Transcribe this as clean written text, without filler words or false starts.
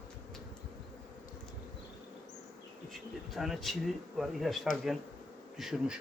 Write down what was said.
İçinde bir tane çivi var. İlaçlarken düşürmüş.